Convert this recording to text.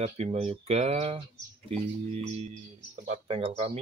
Bima Yoga di tempat bengkel kami.